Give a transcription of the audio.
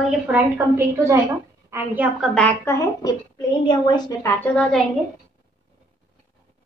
ये front complete हो जाएगा एंड ये आपका बैक का है, ये प्लेन दिया हुआ है, इसमें पैचेस आ जाएंगे।